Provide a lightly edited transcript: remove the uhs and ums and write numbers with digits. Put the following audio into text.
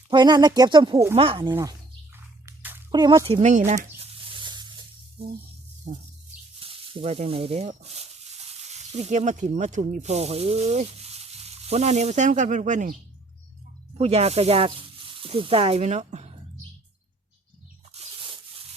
เพราะนั้นนะเก็บชมพู่มานี่นะ ผู้ใดมาถิ่มอย่างนี้นะ สิว่าจังไหนแล้ว ที่เก็บมาถิ่มมาถุมอีพอข่อยเอ้ย คนอันนี้มาแซมกันเป็นไปนี่ ผู้อยากก็อยากสิตายไปเนาะ